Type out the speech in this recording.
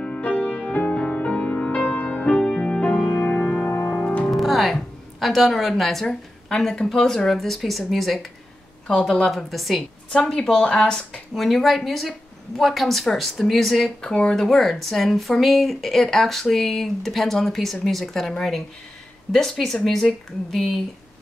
Hi, I'm Donna Rhodenizer. I'm the composer of this piece of music called The Love of the Sea. Some people ask, when you write music, what comes first, the music or the words? And for me, it actually depends on the piece of music that I'm writing. This piece of music, the